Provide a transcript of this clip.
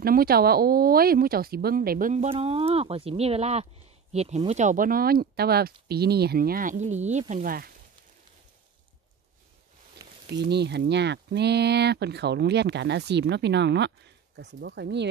นะหมู่เจ้าว่า โอ้ย หมู่เจ้าสิเบิ่งได้เบิ่งบ่น้อ ข้อยสิมีเวลาเฮ็ดให้หมู่เจ้าบ่น้อ แต่ว่าปีนี้หั้นยากอีหลี เพิ่นว่า ปีนี้หั้นยากแน่ เพิ่นเข้าโรงเรียนการอาชีพเนาะพี่น้องเนาะ ก็สิบ่ค่อยมี